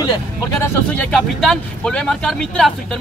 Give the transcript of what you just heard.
Porque ahora yo soy el capitán, volví a marcar mi trazo y termino.